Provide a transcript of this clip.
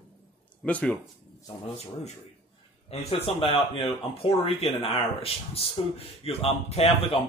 Most people don't know it's a rosary. And he said something about, you know, I'm Puerto Rican and Irish. So he goes, I'm Catholic, I'm